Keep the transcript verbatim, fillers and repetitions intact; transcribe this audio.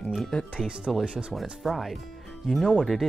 Meat that tastes delicious when it's fried. You know what it